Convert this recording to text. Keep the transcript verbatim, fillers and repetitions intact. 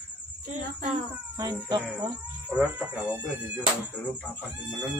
Entok. Entok kok. Ora tok lah wong siji loro telu papat lima enam.